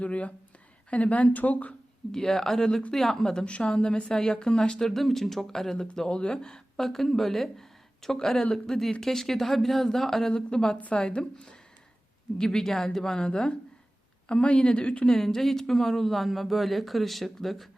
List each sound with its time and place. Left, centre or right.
0.0 s speech: left
2.1 s speech: centre
3.4 s speech: left
4.1 s speech: centre
4.8 s speech: centre
6.1 s speech: left
6.8 s speech: centre; by 11.5 s left
12.4 s speech: centre
15.0 s speech: centre